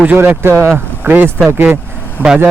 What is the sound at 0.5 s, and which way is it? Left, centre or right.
Speech, right.